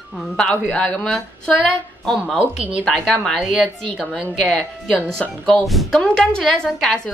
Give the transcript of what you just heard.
唔爆血啊咁樣，所以咧我唔係好建議大家買呢一支咁樣嘅潤唇膏。咁跟住咧想介紹。